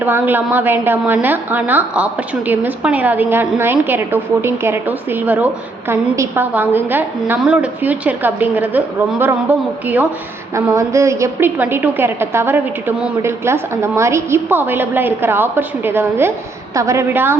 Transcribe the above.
வாங்கலாமா வேண்டாமான்னு. ஆனால் ஆப்பர்ச்சுனிட்டியை மிஸ் பண்ணிடாதீங்க. 9 கேரட்டோ 14 கேரட்டோ சில்வரோ கண்டிப்பாக வாங்குங்க. நம்மளோட ஃப்யூச்சருக்கு அப்படிங்கிறது ரொம்ப ரொம்ப முக்கியம். நம்ம வந்து எப்படி 22 கேரட்டை தவற விட்டுட்டோமோ மிடில் கிளாஸ், அந்த மாதிரி இப்போ அவைலபிளாக இருக்கிற ஆப்பர்ச்சுனிட்டியை வந்து தவற விடாமல்.